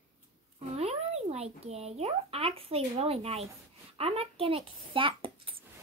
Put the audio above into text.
I really like it. You're actually really nice. I'm not gonna accept.